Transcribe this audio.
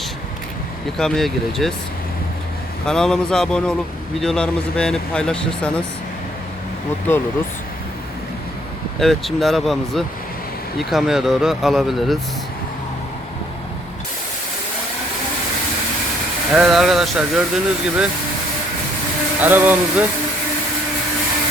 Yıkamaya gireceğiz. Kanalımıza abone olup videolarımızı beğenip paylaşırsanız mutlu oluruz. Evet, şimdi arabamızı yıkamaya doğru alabiliriz. Evet arkadaşlar, gördüğünüz gibi arabamızı